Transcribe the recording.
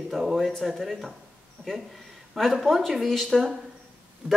Ou etc. E tal, ok? Mas do ponto de vista